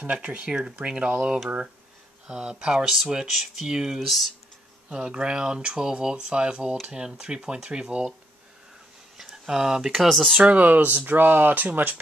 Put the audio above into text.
Connector here to bring it all over. Power switch, fuse, ground, 12 volt, 5 volt, and 3.3 volt. Because the servos draw too much